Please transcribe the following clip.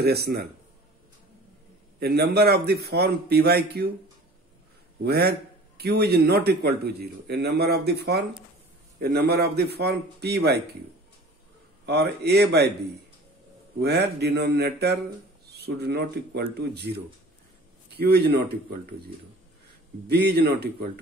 Rational. A number of the form p by q where q is not equal to 0. A number of the form p by q or a by b where denominator should not equal to 0. Q is not equal to 0. B is not equal to